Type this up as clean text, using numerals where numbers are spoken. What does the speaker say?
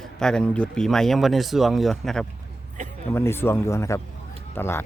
พากันหยุดปีใหม่ยังบ่ได้สวงอยู่นะครับ ยังบ่ได้สวงอยู่นะครับ ตลาด